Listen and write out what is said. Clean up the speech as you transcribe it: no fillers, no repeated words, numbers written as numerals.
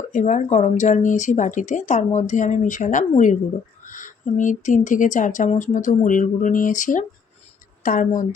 এবার গরম জল নিয়েছি বাটিতে, তার মধ্যে আমি মিশালাম মুড়ির গুঁড়ো। আমি 3 থেকে 4 চামচ মতো মুড়ির গুঁড়ো নিয়েছিলাম। তার মধ্যে।